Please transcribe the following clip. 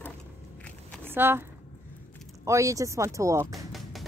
So, or you just want to walk?